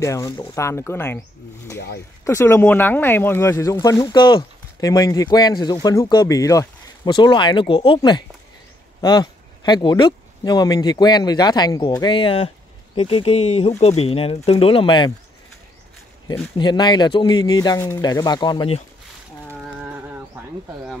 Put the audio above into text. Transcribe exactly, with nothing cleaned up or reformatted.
Đều độ tan cỡ này này. Ừ, rồi. Thực sự là mùa nắng này mọi người sử dụng phân hữu cơ thì mình thì quen sử dụng phân hữu cơ Bỉ rồi. Một số loại nó của Úc này, à, hay của Đức, nhưng mà mình thì quen với giá thành của cái cái cái cái hữu cơ Bỉ này tương đối là mềm. Hiện hiện nay là chỗ Nghi Nghi đang để cho bà con bao nhiêu? À, khoảng từ.